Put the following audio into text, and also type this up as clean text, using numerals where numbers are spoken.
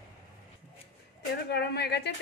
তেল গরম হয়ে গেছে।